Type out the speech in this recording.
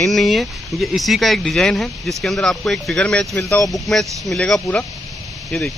नहीं है, ये इसी का एक डिजाइन है जिसके अंदर आपको एक फिगर मैच मिलता हुआ बुक मैच मिलेगा पूरा। ये देखिए।